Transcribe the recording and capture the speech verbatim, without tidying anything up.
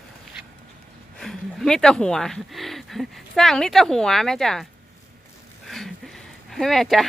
มีแต่หัว สร้างมีแต่หัวแม่จ้ะ แม่จ้ะ